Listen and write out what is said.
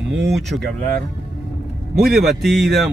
Mucho que hablar, muy debatida.